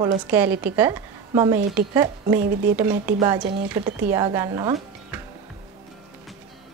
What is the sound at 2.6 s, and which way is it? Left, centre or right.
A woman's voice, centre.